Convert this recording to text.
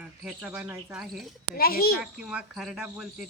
ठेचा बनवायचा आहे. तर ठेचा किंवा खरडा बोलते.